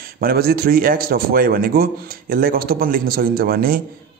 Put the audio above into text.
भनेपछि 3x र 4y भनेको यसलाई कस्तो पनि लेख्न सकिन्छ भने।